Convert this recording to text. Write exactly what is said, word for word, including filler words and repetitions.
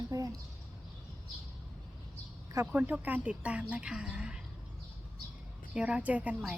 เพื่อนๆ ขอบคุณทุกการติดตามนะคะ เดี๋ยวเราเจอกันใหม่